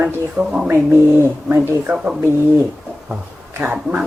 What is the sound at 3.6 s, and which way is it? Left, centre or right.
Speech, right.